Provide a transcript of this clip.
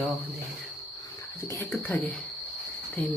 근데 아주 깨끗하게 돼.